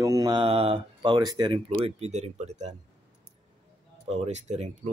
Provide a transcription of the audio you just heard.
Yung power steering fluid, pwede rin palitan. Power steering fluid.